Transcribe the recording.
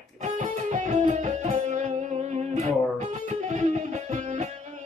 Or.